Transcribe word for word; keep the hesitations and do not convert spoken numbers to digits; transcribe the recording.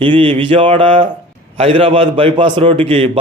ఇది విజయవాడ హైదరాబాద్ బైపాస్ రోడ్డుకి.